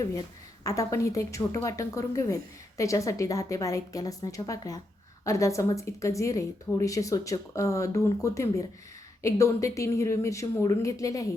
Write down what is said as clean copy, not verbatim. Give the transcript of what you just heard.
घेऊयात. आता आपण इथे एक छोटं वाटण करून घेऊयात. त्याच्यासाठी 10 ते 12 इतक्या लसणाच्या पाकळ्या, अर्धा चमच इतकं जिरे, थोडीशी स्वच्छ धुवून कोथिंबीर, एक 2 ते 3 हिरवी मिरची मोडून घेतलेली आहे.